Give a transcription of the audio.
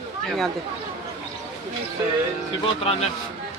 Regardez. C'est bon, 39.